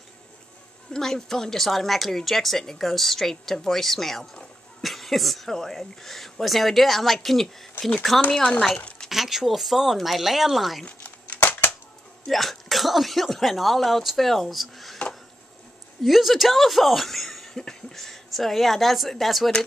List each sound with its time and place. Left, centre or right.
0.9 s a woman's voice: centre
8.8 s a sound: left
9.1 s a woman's voice: centre
11.0 s a sound: left
12.3 s a woman's voice: centre
16.0 s speech: centre